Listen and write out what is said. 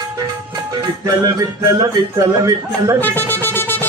Vitthal Vitthal Vitthal Vitthal.